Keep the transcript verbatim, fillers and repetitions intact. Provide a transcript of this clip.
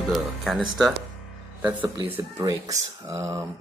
The canister, that's the place it breaks. Um,